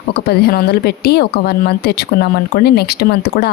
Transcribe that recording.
ఒక 1500 పెట్టి ఒక 1 మంత్ తెచ్చుకున్నాం అనుకోండి, నెక్స్ట్ మంత్ కూడా.